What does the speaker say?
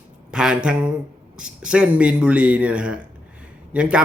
ผ่านทาง เส้นมีนบุรีเนี่ยนะฮะ ยังจำ